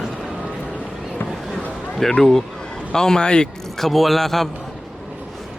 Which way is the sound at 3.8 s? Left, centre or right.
Centre.